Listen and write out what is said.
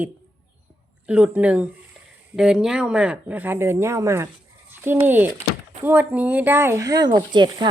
หลุดหนึ่ง เดินยาวมากนะคะ เดินยาวมาก ที่นี่งวดนี้ได้567ค่ะ